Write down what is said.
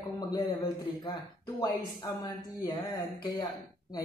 Kung magle-level 3 ka, twice a month yan. Kaya